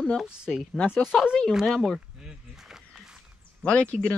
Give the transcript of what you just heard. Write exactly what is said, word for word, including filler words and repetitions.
Não sei. Nasceu sozinho, né, amor? Uhum. Olha que grande.